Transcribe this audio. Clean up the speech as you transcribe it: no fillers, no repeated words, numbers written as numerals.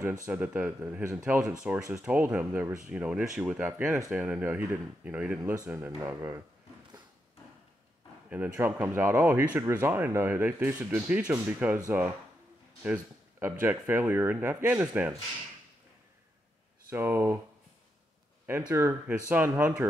Said that his intelligence sources told him there was, you know, an issue with Afghanistan, and he didn't listen, and then Trump comes out, oh, he should resign. They should impeach him because his abject failure in Afghanistan. So enter his son Hunter.